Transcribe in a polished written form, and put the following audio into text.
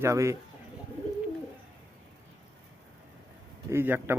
যাবে। এই যে একটা।